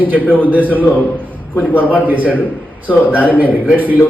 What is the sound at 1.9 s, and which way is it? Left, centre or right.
Speech, right.